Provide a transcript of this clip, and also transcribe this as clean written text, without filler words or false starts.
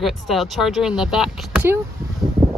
Style charger in the back too.